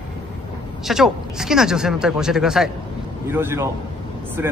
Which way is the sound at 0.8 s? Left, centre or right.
Centre.